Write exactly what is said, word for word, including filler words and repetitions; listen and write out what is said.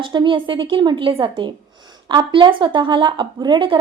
अष्टमी असे देखील म्हटले जाते. आपल्या स्वतःला अपग्रेड.